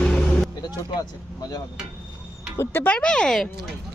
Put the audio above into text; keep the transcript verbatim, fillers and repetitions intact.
এটা ছোট আছে, মজা হবে। উঠতে পারবে?